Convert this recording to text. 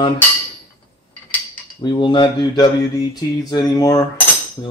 We will not do WDTs anymore.